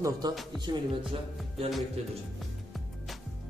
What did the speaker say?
2 mm gelmektedir.